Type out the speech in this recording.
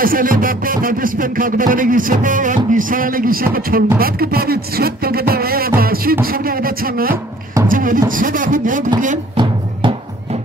Sale bako participant ka·giparangni gisepo, uan bi·sarangni gisepo chonbatgipani chrokdilgipa ong·a, ba·si chrokna gita changa. An·ching uni chrokako niangkugen.